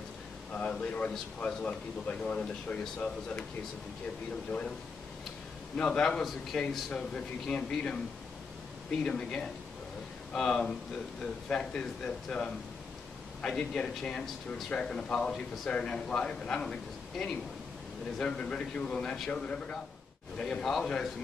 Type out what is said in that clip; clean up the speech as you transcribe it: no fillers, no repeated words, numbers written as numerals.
Later on, you surprised a lot of people by going on the show yourself. Was that a case of you can't beat 'em, join 'em? No, that was a case of if you can't beat 'em, beat 'em again. The fact is that I did get a chance to extract an apology for Saturday Night Live, and I don't think there's anyone that has ever been ridiculed on that show that ever got one. They apologized to me.